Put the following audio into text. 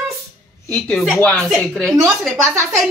Il te voit en secret. Non, ce n'est pas ça. C'est